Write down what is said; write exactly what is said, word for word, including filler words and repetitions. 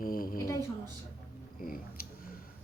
এটাই সমস্যা। হুম।